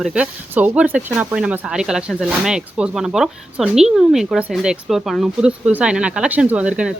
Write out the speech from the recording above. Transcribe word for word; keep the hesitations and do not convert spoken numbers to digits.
இருக்குது. ஸோ ஒவ்வொரு செக்ஷனாக போய் நம்ம சாரீ கலெக்ஷன்ஸ் எல்லாமே எக்ஸ்போஸ் பண்ண போகிறோம். ஸோ நீங்களும் என் கூட சேர்ந்து எக்ஸ்ப்ளோர் பண்ணணும், புதுசு புதுசாக என்னென்ன கலெக்ஷன்ஸ் வந்திருக்குன்னு.